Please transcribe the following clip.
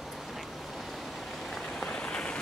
Nee.